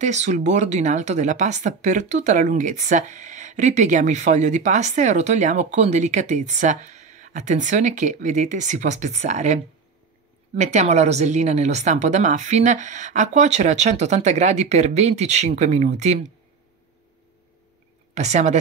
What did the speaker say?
Sul bordo in alto della pasta per tutta la lunghezza. Ripieghiamo il foglio di pasta e arrotoliamo con delicatezza. Attenzione che, vedete, si può spezzare. Mettiamo la rosellina nello stampo da muffin a cuocere a 180 gradi per 25 minuti. Passiamo adesso